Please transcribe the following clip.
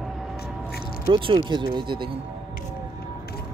প্রচুর খেজুর, এই যে দেখেন।